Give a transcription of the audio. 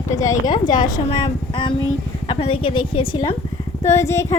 একটা জায়গা, যাওয়ার সময় আমি আপনাদেরকে দেখিয়েছিলাম। তো যে এখান।